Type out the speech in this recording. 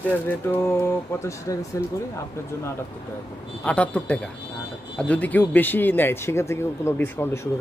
এটার রেটও 85 টাকা সেল করি, আপনার জন্য 78 টাকা করে। 78 টাকা। 78। আর যদি কেউ বেশি নেয় সেক্ষেত্রে কি কোনো ডিসকাউন্টের সুযোগ?